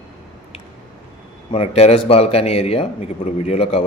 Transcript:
మనకు terrace balcony area మీకు ఇప్పుడు వీడియోలో కవర్.